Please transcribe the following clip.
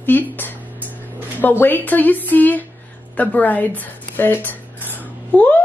Feet. But wait till you see the bride's fit. Woo!